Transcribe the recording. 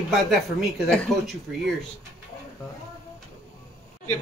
You bought that for me because I coached you for years.